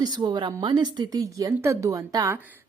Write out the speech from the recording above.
ಮನಸ್ಥಿತಿ ಎಂಥದ್ದು ಅಂತ.